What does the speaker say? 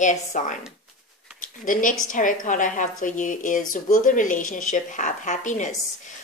Air sign. The next tarot card I have for you is, will the relationship have happiness?